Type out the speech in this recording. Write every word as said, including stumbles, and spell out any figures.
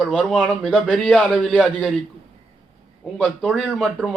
வருமானம் மிக பெரிய அளவிலே அதிகரிக்கும். உங்கள் தொழில் மற்றும்